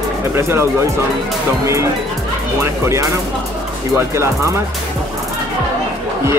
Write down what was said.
El precio de los dos son 2000 wones coreanos, igual que la hamac. Y